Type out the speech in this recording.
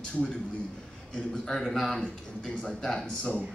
Intuitively, and it was ergonomic and things like that. And so